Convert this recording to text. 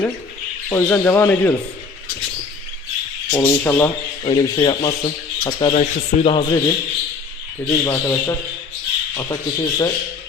O yüzden devam ediyoruz. Oğlum inşallah öyle bir şey yapmazsın. Hatta ben şu suyu da hazır edeyim. Dediğim gibi arkadaşlar, atak geçirirse.